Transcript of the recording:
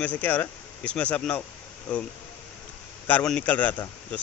से क्या हो रहा है, इसमें से अपना कार्बन निकल रहा था। जो।